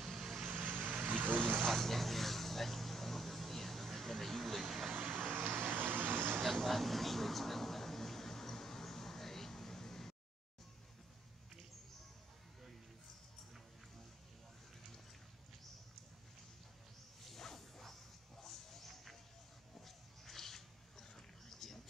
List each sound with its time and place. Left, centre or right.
0.0 s vehicle: centre
0.5 s vehicle: right
1.1 s vehicle: right
1.8 s vehicle: centre
4.6 s vehicle: centre
4.9 s vehicle: right
5.6 s vehicle: right
6.6 s a sound: centre
17.3 s whoosh: centre
18.4 s a sound: centre